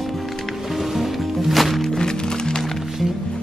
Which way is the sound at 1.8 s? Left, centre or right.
Centre.